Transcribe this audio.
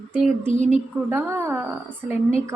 దీనికి కూడా అసలు ఎన్ని.